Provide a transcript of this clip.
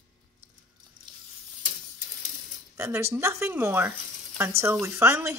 Then there's nothing more until we finally